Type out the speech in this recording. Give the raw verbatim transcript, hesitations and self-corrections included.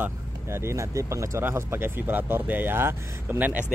Jadi nanti pengecoran harus pakai vibrator dia ya. Kemudian S D.